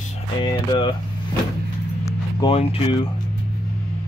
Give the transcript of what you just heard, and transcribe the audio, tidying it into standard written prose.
And going to